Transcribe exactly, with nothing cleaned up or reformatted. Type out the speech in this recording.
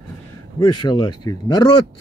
Высшая власть. Народ.